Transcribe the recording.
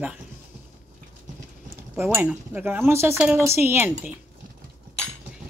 Pues bueno, lo que vamos a hacer es lo siguiente.